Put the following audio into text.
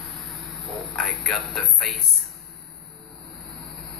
Oh, I got the face.